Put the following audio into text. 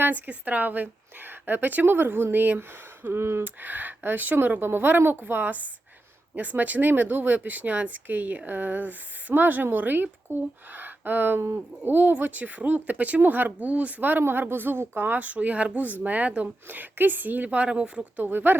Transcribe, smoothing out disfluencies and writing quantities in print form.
Страви, печемо вергуни. Що ми робимо? Варимо квас, смачний медовий опішнянський, смажимо рибку, овочі, фрукти, печемо гарбуз, варимо гарбузову кашу і гарбуз з медом, кисіль варимо фруктовий,